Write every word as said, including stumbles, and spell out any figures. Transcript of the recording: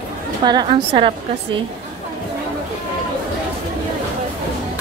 Parang ang sarap kasi.